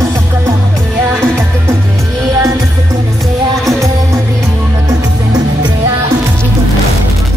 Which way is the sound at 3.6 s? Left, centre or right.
Right.